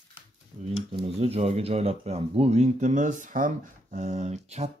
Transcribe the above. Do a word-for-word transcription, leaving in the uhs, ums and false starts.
Vintimizni joyiga joylab qo'yamiz. Bu vintimiz ham e, katta.